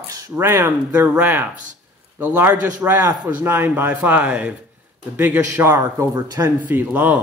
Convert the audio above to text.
Rammed their rafts. The largest raft was 9 by 5, the biggest shark over 10 feet long.